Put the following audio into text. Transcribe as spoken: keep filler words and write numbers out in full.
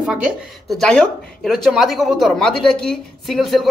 ফাঁকে। তো যাই হোক, এটা হচ্ছে মাদি কবুতর। মাদিটা কি সিঙ্গেল সেল?